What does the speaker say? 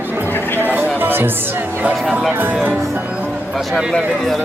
Ses. Başarılar diliyoruz. Başarılar diliyoruz.